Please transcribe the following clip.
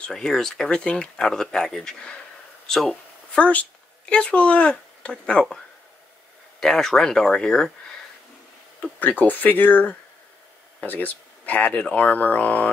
So here's everything out of the package. So first, I guess we'll talk about Dash Rendar here. Pretty cool figure. Has, I guess, padded armor on.